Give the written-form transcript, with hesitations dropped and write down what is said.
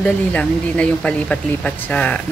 Dali lang, hindi na yung palipat-lipat sa.